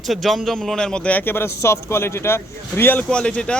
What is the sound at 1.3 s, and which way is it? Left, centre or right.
A man's voice, left.